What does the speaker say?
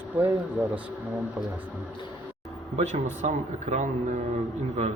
Дисплеї. Зараз ми вам пояснимо. Бачимо сам екран інвертора.